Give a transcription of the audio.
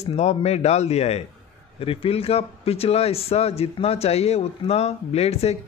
Knob में डाल दिया है। रिफिल का पिछला हिस्सा जितना चाहिए उतना ब्लेड से।